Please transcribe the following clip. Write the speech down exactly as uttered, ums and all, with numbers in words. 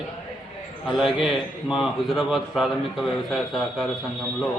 అలాగే మా హుజురాబాద్ ప్రాథమిక వ్యవసాయ సహకార సంఘంలో.